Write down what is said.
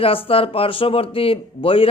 রাস্তার পার্শ্ববর্তী।